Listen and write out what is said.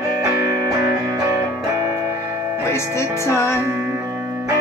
Wasted time.